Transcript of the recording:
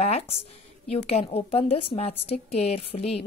Wax, you can open this matchstick carefully.